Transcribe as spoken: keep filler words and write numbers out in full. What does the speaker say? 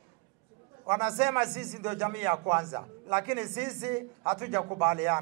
Wanasema sisi ndio jamii ya kwanza, lakini sisi hatujakubaliana.